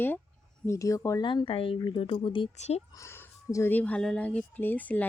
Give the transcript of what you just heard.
Video করলাম, তাই এই ভিডিওটুকু দিচ্ছি। যদি ভালো লাগে প্লিজ।